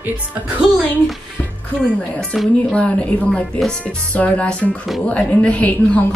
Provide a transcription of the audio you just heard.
It's a cooling layer. So when you lie on it even like this, it's so nice and cool. And in the heat in Hong